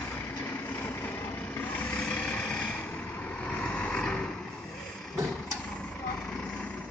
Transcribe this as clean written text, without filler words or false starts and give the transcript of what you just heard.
(no speech)